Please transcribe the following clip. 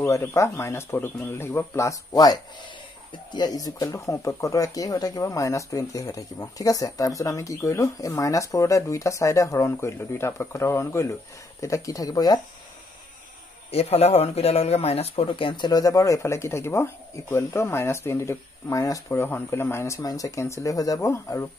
ৱাইটোৰ পৰা minus ফ'ৰটো common থাকিব plus why. এতিয়া is equal to সোঁপক্ষটো একেই হৈ থাকিব, মাইনাছ 20 হৈ থাকিব, ঠিক আছে। তাৰপিছত আমি কি কৰিলোঁ? এই মাইনাছ ফ'ৰতে দুইটা ছাইডে হৰণ কৰিলোঁ, দুইটা পক্ষতে হৰণ কৰিলোঁ। তেতিয়া কি থাকিব ইয়াত? এইফালে হৰণ কৰি দিয়াৰ লগে লগে মাইনাছ ফ'ৰটো কেঞ্চেল হৈ যাব আৰু এইফালে কি থাকিব? Equal to minus 20টো minus ফ'ৰে হৰণ কৰিলে মাইনাছে মাইনাছে কেঞ্চেলেই হৈ যাব আৰু।